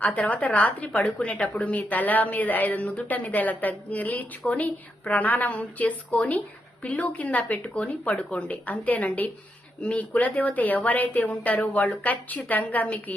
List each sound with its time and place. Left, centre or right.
0.0 s a woman's voice: left